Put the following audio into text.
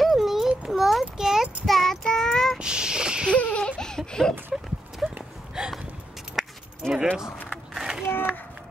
Need more gas, Dada. More gas? Yeah.